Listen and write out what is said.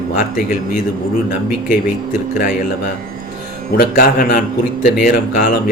வார்த்தைகள் மீது முழு நம்பிக்கை வைத்திருக்கிறாய் அல்லவா? உனக்காக நான் குறித்த நேரம் காலம்.